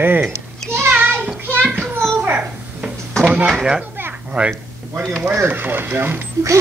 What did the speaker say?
Hey. Dad, you can't come over. Oh, not yet. Go back. All right. What are you wired for, Jim? You can.